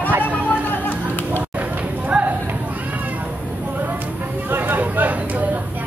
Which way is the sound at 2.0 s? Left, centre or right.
Right.